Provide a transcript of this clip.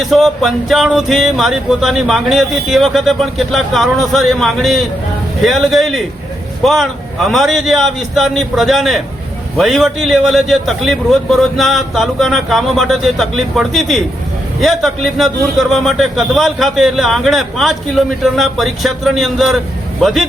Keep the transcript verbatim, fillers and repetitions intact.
ઓગણીસો પંચાણુંથી મારી પોતાની માંગણી હતી. તે વખતે પણ કેટલાક કારણોસર એ માંગણી ફેલ ગયેલી, પણ અમારી જે આ વિસ્તારની પ્રજાને વહીવટી લેવલે જે તકલીફ રોજબરોજના તાલુકાના કામો માટે જે તકલીફ પડતી હતી, એ તકલીફને દૂર કરવા માટે કદવાલ ખાતે, એટલે આંગણે પાંચ કિલોમીટરના પરિક્ષેત્રની અંદર બધી.